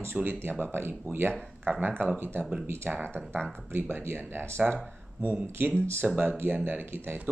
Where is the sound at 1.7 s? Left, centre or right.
Right.